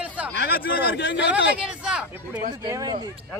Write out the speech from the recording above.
నాగార్జున గారికి ఏం చెప్తావు? ఎప్పుడు ఎందుకు ఏమైంది?